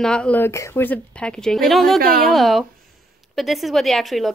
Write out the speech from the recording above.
Not look. Where's the packaging? They don't look that yellow. But this is what they actually look